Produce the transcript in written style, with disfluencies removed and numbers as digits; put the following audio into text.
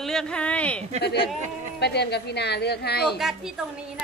เลือกให้ ป้าเดือนกับพี่นาเลือกให้ โฟกัสที่ตรงนี้นะ